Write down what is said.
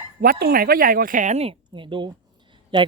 วัดตรงไหนก็ใหญ่กว่าแขนนี่นี่ดู ใหญ่